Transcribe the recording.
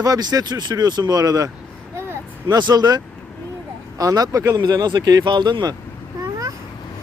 Defa bisiklet sürüyorsun bu arada. Evet. Nasıldı? İyiydi. Anlat bakalım bize, nasıl, keyif aldın mı? Hı hı.